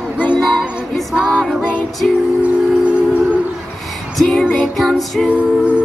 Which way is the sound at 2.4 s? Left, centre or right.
Centre.